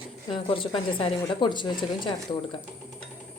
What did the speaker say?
കുറച്ച് പഞ്ചസാരയും കൂടെ പൊടിച്ച് വെച്ചതും ചേർത്ത് കൊടുക്കാം.